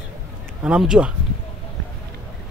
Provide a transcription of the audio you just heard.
Anamjua?